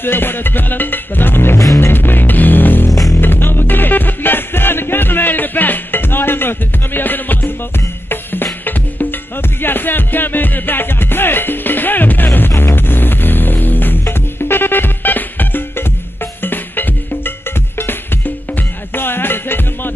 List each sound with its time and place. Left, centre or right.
0.0 s music: left
1.6 s music: left
1.9 s music: left
9.6 s music: left
18.9 s music: left